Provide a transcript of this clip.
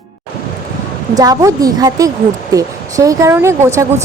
যাব দীঘাতে ঘুরতে, সেই কারণে গোছাগুছি।